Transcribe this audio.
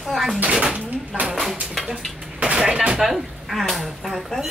អញដើរតិចតិច ចៃណាស់ទៅ អើដើរទៅ។